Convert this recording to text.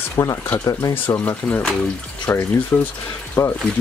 We're not cut that nice, so I'm not gonna really try and use those, but we do